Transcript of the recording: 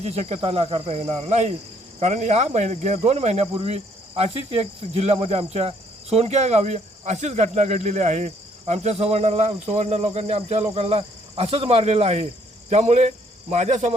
शक्यता नाकारता येणार नाही, कारण या 2 महिन्यापूर्वी अशीच एक जिल्ह्यामध्ये आमच्या सोनक्या गावी अशीच घटना घडलेली आहे. आमच्या सवर्ण लोकांनी आमच्या लोकांना असंच मारलेलं आहे. त्यामुळे माझ्या समाज.